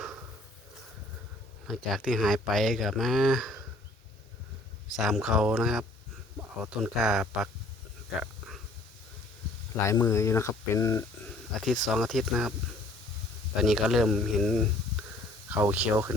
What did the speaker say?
หลังจากที่หายไปก็มา สามเขานะครับ เอาต้นกล้าปัก ก็ หลายมืออยู่นะครับ เป็นอาทิตย์2 อาทิตย์นะครับ ตอนนี้ก็เริ่มเห็น เขาเขียวขึ้น